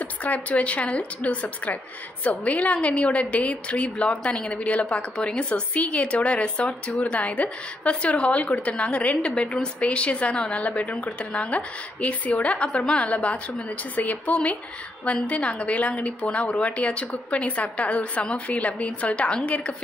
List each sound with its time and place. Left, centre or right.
0.0 s a woman's voice: left